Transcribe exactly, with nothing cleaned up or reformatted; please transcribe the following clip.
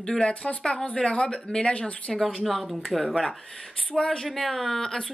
De la transparence de la robe, mais là j'ai un soutien-gorge noir, donc euh, voilà. Soit je mets un, un soutien